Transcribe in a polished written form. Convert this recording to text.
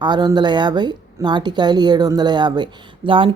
650, నాటికాయలు 750. దానికి.